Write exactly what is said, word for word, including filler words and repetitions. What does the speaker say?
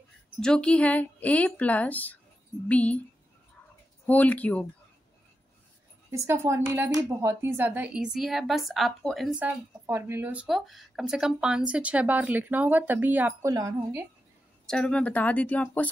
जो कि है a plus b whole cube. इसका फॉर्मूला भी बहुत ही ज़्यादा इजी है, बस आपको इन सब फॉर्मूलोज को कम से कम पाँच से छः बार लिखना होगा तभी आपको लर्न होंगे। चलो मैं बता देती हूँ आपको।